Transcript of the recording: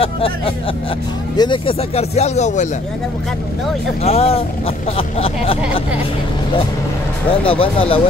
Tiene que sacarse algo, abuela. Yo ando buscando un novio. Ah. No. Bueno, la abuela.